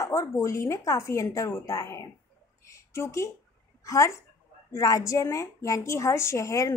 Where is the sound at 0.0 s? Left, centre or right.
Left.